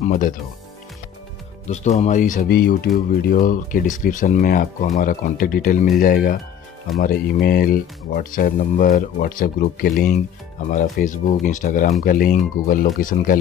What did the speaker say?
मदद हो। दोस्तों, हमारी सभी यूट्यूब वीडियो के डिस्क्रिप्शन में आपको हमारा कॉन्टैक्ट डिटेल मिल जाएगा, हमारे email, WhatsApp number, WhatsApp group के लिंक, हमारा फेसबुक, इंस्टाग्राम का link, Google location का।